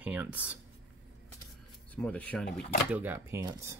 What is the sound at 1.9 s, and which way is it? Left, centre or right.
Speech, centre.